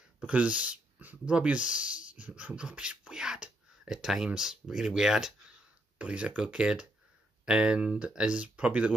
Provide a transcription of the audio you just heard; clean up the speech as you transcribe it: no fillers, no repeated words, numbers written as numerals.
Because Robbie's weird at times, really weird, but he's a good kid, and is probably the